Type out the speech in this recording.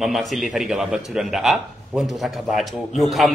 Mammaaksi illee tarii gabaabbachuu danda'a. Wantoota akka baacoo yookaan.